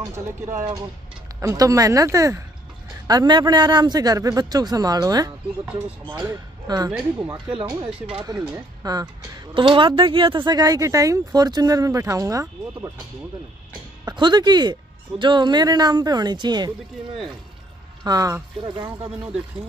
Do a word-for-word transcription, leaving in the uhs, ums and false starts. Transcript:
हम चले किराया को। हम तो मेहनत है और मैं अपने आराम से घर पे बच्चों को संभालूं है। हाँ, तू बच्चों को संभाले। हाँ। मैं भी घुमा के लाऊं, ऐसी बात नहीं है। हाँ, तो वो वादा किया था सगाई के टाइम फॉर्च्यूनर में बैठाऊंगा। वो तो बैठा दूंगा तने। खुद की जो मेरे नाम पे होनी चाहिए। खुद की मैं। हाँ। तेरा गांव का भी नो देखूंगा।